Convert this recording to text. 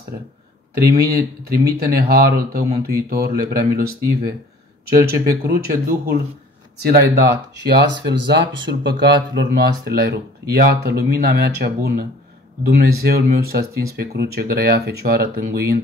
Trimite-ne harul Tău, Mântuitorule preamilostive, Cel ce pe cruce Duhul ți l-ai dat și astfel zapisul păcatelor noastre l-ai rupt. Iată, lumina mea cea bună, Dumnezeul meu s-a stins pe cruce, grăia Fecioara tânguind.